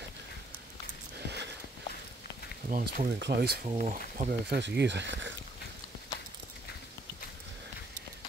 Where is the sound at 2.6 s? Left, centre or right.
Right.